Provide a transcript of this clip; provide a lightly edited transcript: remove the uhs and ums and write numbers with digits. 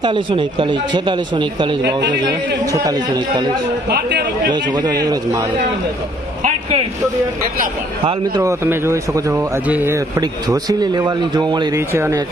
4641, 4641 ભાવ છે, 4641. જોઈ શકો છો એવરેજ માલ. હાલ મિત્રો, તમે જોઈ શકો છો, આજે થોડીક જોશીલી લેવાની જોવા મળી રહી છે અને.